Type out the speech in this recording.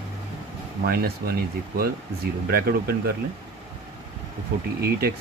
minus 1 is equal 0। Bracket open कर लें तो 48x।